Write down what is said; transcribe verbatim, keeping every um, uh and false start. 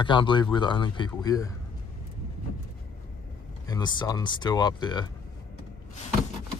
I can't believe we're the only people here. And the sun's still up there.